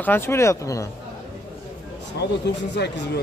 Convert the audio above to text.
Qancha bo'lyapti buni? Savdo 98.